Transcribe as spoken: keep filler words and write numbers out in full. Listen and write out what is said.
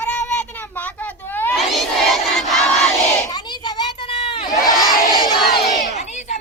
వేతనం మాకొద్దు, కనీస వేతనం, కనీస.